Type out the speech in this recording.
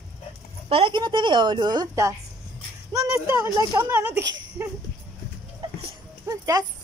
Para que no te veo, boludo. ¿Dónde estás? ¿Dónde estás? La cámara no te... ¿Dónde estás?